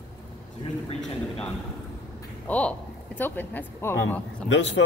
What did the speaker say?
So here's the breech end of the gun. Oh, it's open. That's oh, well, those folks.